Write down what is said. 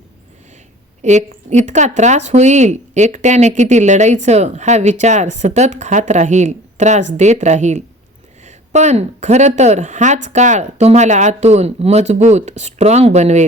एक इतका त्रास होईल, एकट्याने किती लढायचं हा विचार सतत खात राहील, त्रास देत राहील. पण खरं तर हाच काळ तुम्हाला आतून मजबूत, स्ट्रॉंग बनवेल.